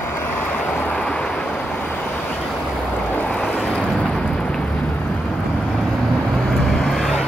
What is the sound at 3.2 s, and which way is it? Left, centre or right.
Waves, centre.